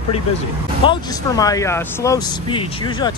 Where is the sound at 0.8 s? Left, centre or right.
Centre.